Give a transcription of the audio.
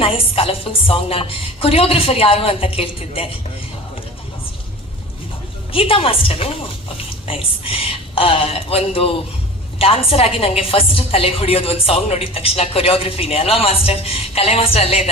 Nice colourful song. ನಾನು choreographer ಯಾರು ಅಂತ ಕೇಳ್ತಿದ್ದೆ. ಗೀತಾ master. Okay, nice. ಒಂದು ಡಾನ್ಸರ್ ಆಗಿ ನನಗೆ ಫಸ್ಟ್ ತಲೆಗೆ ಹೊಡಿಯೋದು ಒಂದು ಸಾಂಗ್ ನೋಡಿದ ತಕ್ಷಣ ಕೊರಿಯೋಗ್ರಫಿನೇ ಅಲ್ವಾ ಮಾಸ್ಟರ್? ಕಲೆ ಮಾಸ್ಟರ್ ಅಲ್ಲೇ ಇದ್ದಾರೆ.